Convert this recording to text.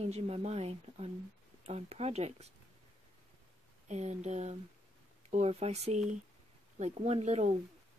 Changing my mind on projects, and or if I see like one little